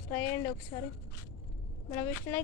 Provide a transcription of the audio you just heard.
Try చేయండి ఒకసారి. మన విష్ణు.